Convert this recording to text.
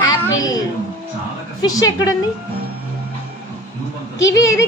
Apple. Fish ఎక్కడుంది? Kiwi ఏది?